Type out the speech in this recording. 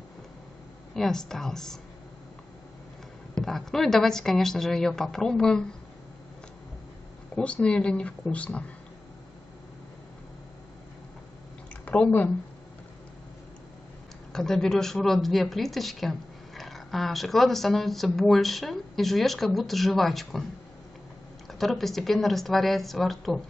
И осталось. Так, ну и давайте, конечно же, ее попробуем. Вкусно или невкусно. Пробуем. Когда берешь в рот две плиточки, шоколада становится больше и жуешь как будто жвачку, которая постепенно растворяется во рту.